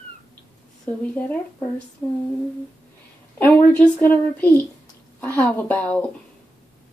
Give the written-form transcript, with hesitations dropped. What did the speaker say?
So we got our first one, and we're just gonna repeat. I have about